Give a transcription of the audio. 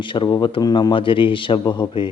সর্বপ্রথম নামাজেরই হিসাব হবে।